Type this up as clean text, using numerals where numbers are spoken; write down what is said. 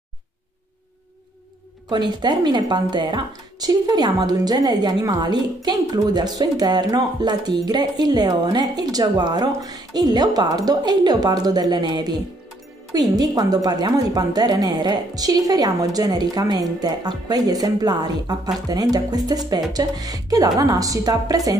Con il termine pantera ci riferiamo ad un genere di animali che include al suo interno la tigre, il leone, il giaguaro, il leopardo e il leopardo delle nevi. Quindi, quando parliamo di pantere nere, ci riferiamo genericamente a quegli esemplari appartenenti a queste specie che dalla nascita presentano